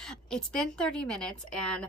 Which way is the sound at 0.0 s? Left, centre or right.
Centre.